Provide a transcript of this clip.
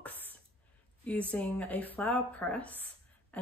Using a flower press.